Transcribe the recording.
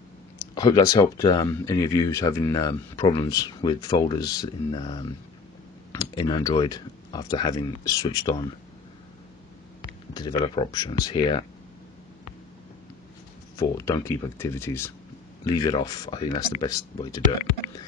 I hope that's helped any of you who's having problems with folders in Android after having switched on the developer options here for don't keep activities. Leave it off. I think that's the best way to do it.